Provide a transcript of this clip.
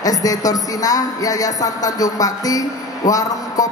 SD Torsina, Yayasan Tanjung Bakti, Warung Kopi.